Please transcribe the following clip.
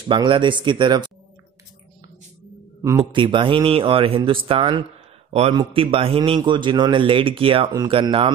बांग्लादेश की तरफ मुक्ति बाहिनी और हिंदुस्तान, और मुक्ति बाहिनी को जिन्होंने लीड किया उनका नाम।